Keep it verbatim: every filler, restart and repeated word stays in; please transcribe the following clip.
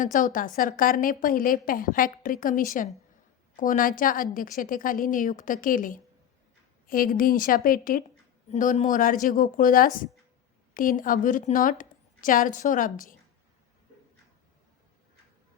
चौथा, सरकारने पहिले फॅक्टरी कमिशन कोणाच्या अध्यक्षतेखाली नियुक्त केले? एक दिनशा पेटीट, दोन मोरारजी गोकुळदास, तीन अबुर्थनॉट, चार सोराबजी.